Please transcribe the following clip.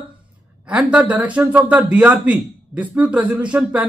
and the directions of the DRP, Dispute Resolution Panel.